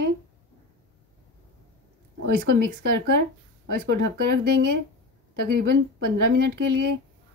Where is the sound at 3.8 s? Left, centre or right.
Right.